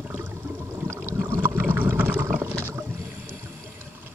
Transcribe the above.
(no speech)